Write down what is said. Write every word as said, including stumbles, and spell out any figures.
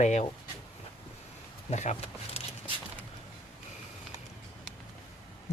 แล้ว นะครับ